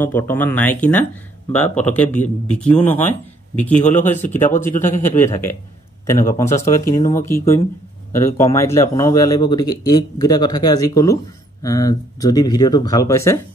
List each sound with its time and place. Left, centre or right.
0.0 s speech: centre
1.9 s a man's voice: centre
3.7 s speech: left
5.1 s speech: centre